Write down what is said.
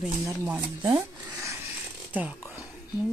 Нормально, да? Так, ну.